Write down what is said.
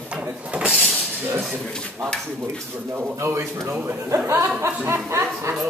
Boxing waits for no one. No waits for nobody.